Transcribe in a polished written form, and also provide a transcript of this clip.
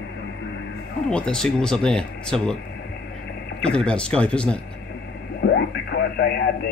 I wonder what that signal is up there. Let's have a look. Good thing about a scope, isn't it? Because I had the